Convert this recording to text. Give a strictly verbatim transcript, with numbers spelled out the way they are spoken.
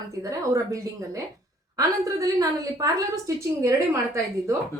ಅಂತಿದ್ದಾರೆ ಅವರ ಬಿಲ್ಡಿಂಗ್ ಅಲ್ಲೇ. ಆ ನಂತರದಲ್ಲಿ ನಾನಲ್ಲಿ ಪಾರ್ಲರ್, ಸ್ಟಿಚಿಂಗ್ ಎರಡೇ ಮಾಡ್ತಾ ಇದ್ದಿದ್ದು.